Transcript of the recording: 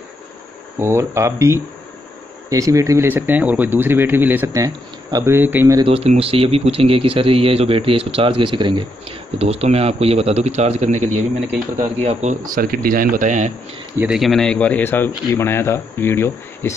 और आप भी ऐसी बैटरी भी ले सकते हैं और कोई दूसरी बैटरी भी ले सकते हैं। अब कई मेरे दोस्त मुझसे ये भी पूछेंगे कि सर ये जो बैटरी है इसको चार्ज कैसे करेंगे। तो दोस्तों मैं आपको ये बता दूं कि चार्ज करने के लिए भी मैंने कई प्रकार की आपको सर्किट डिज़ाइन बताए हैं। ये देखिए, मैंने एक बार ऐसा भी बनाया था वीडियो। इस।